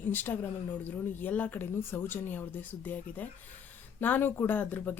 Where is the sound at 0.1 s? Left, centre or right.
Left.